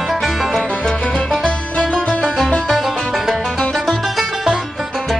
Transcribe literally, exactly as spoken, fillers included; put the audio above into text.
(no speech)